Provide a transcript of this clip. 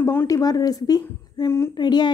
Bounty bar recipe ready.